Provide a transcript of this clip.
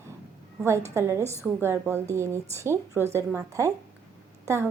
White কালারের sugar ball দিয়ে নিচ্ছি রোজের মাথায়।